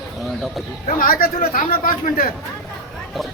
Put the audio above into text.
Doctor. ऐका तुला, थांब ना 5 मिनिटं.